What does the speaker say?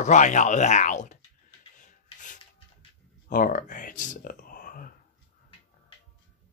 Crying out loud. Alright, so.